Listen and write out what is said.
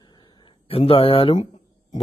എന്തായാലും.